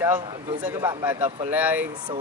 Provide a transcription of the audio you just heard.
Sẽ hướng dẫn các bạn bài tập flying số.